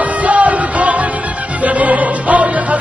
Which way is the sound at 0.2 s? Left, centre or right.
Right.